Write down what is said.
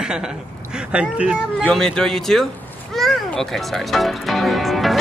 I did. You want me to throw you too? No. Okay, sorry.